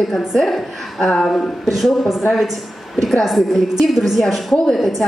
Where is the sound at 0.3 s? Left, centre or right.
Centre.